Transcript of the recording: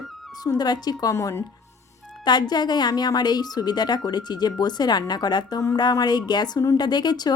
শুনতে পাচ্ছি কমন। তার জায়গায় আমি আমার এই সুবিধাটা করেছি যে বসে রান্না করা। তোমরা আমার এই গ্যাস উনুনটা দেখেছো?